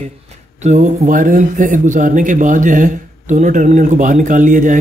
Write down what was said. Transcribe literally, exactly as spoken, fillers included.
तो वायर से गुजारने के बाद जो है दोनों टर्मिनल को बाहर निकाल लिया जाएगा।